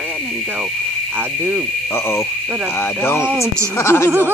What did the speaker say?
And go, I do. Uh-oh. But I don't. I don't.